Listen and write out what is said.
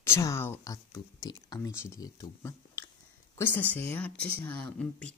Ciao a tutti amici di YouTube. Questa sera ci sarà un piccolo